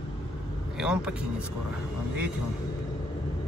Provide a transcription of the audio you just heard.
И он покинет скоро. Вон, видите, он.